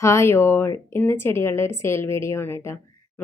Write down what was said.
Hi all, ഇന്ന് ചെടികളുടെ ഒരു സെയിൽ വീഡിയോ ആണ് കേട്ടോ.